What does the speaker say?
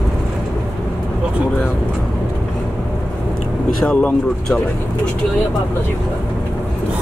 ওরে আল্লাহ, বিশাল long route চলে। কুষ্টিয়া হয়ে পাবনা যাবো।